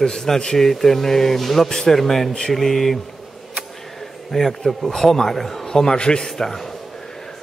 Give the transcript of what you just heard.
To znaczy ten lobsterman, czyli no jak to, homar, homarzysta.